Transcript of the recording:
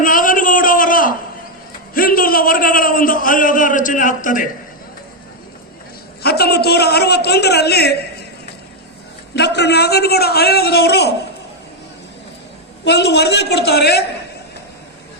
ನಾಗನಗೌಡ ಅವರ ಹಿಂದುಳಿದ ವರ್ಗಗಳ ಒಂದು ಆಯೋಗ ರಚನೆ ಆಗ್ತದೆ. 1961ರಲ್ಲಿ ಡಾಕ್ಟರ್ ನಾಗನಗೌಡ ಆಯೋಗದವರು ಒಂದು ವರದಿ ಕೊಡ್ತಾರೆ.